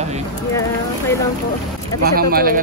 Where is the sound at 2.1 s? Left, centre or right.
Right.